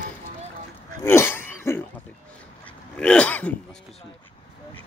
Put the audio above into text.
Excuse me.